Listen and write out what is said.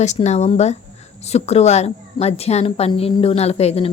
1 November శుక్రవారం మధ్యాహ్నం 12:45.